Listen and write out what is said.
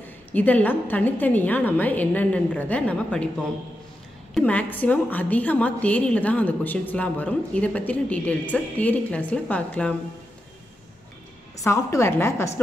இதெல்லாம் தனித்தனியாக நம்ம என்னென்னன்றதை நம்ம படிப்போம். மேக்ஸிமம் அதிகமாக தியரியில் தான் அந்த கொஷின்ஸ்லாம் வரும். இதை பற்றின டீட்டெயில்ஸை தியரி கிளாஸில் பார்க்கலாம். சாஃப்ட்வேரில் ஃபஸ்ட்டு.